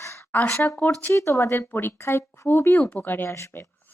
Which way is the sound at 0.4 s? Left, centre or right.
Left.